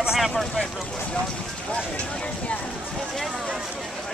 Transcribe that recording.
Behind first base real quick.